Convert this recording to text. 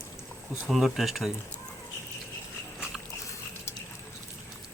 খুব সুন্দর টেস্ট হয়েছে।